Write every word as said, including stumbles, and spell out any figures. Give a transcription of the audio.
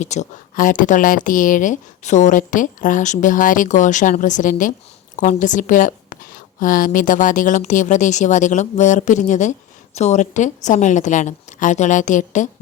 ആയിരത്തി തൊള്ളായിരത്തി ഏഴ് സൂററ്റ്, റാഷ് ബിഹാരി ഘോഷാണ് പ്രസിഡന്റ്. കോൺഗ്രസിൽ മിതവാദികളും തീവ്ര ദേശീയവാദികളും വേർപിരിഞ്ഞത് സൂററ്റ് സമ്മേളനത്തിലാണ്. ആയിരത്തി തൊള്ളായിരത്തി എട്ട്.